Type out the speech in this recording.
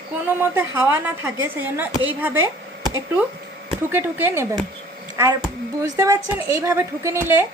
কোনো মতে হাওয়া না থাকে সেই জন্য এইভাবে একটু ঠুকে ঠুকে নেবেন। আর বুঝতে পারছেন, এইভাবে ঠুকে নিলে।